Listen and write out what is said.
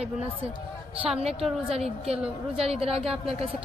বোন আছে, সামনে একটা রোজার ঈদ গেল, রোজার ঈদের আগে আপনার কাছে।